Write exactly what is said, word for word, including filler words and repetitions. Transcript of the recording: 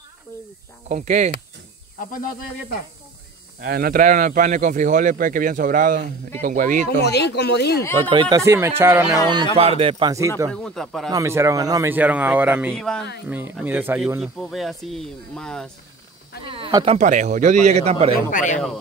¿Con qué? Ah, pues no estoy a dieta. Ah, no trajeron el pan con frijoles, pues, que bien sobrado. Y con huevitos. Comodín, comodín. Porque ahorita sí me echaron un par de pancitos. Para no me hicieron, no me hicieron ahora mi, mi, mi desayuno. ¿Qué equipo ve así más? Ah, tan parejo. Yo diría que tan parejo.